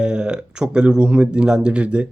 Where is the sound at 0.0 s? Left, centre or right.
Centre.